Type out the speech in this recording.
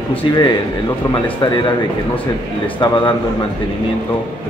Inclusive el otro malestar era de que no se le estaba dando el mantenimiento.